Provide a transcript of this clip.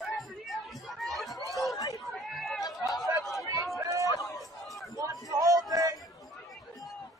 Watch the whole thing.